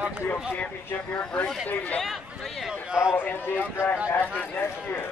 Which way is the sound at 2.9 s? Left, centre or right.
Centre.